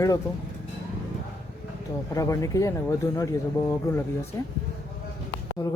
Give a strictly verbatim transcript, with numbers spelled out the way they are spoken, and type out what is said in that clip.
મળ્યો તો તો ફટાફટ નીકળી જાય ને, વધુ નડીએ તો બહુ અઘરું લાગી જશે.